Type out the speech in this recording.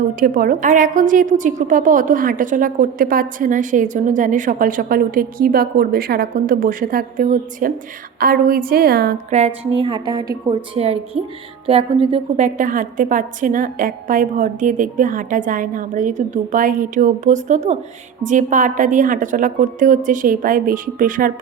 উঠে পড়ো। আর এখন যেহেতু চিকুর পাপা অত হাঁটাচলা করতে পারছে না, সেই জন্য জানে সকাল সকাল উঠে কী বা করবে, সারাক্ষণ তো বসে থাকতে হচ্ছে। আর ওই যে ক্র্যাচ নিয়ে হাঁটাহাঁটি করছে আর কি। তো এখন যদিও খুব একটা হাঁটতে পারছে না, এক পায়ে ভর দিয়ে দেখবে হাঁটা যায় না। আমরা যেহেতু দু পায়ে হেঁটে অভ্যস্ত, তো যে পাটা দিয়ে হাঁটাচলা করতে হচ্ছে সেই পায়ে বেশি প্রেশার।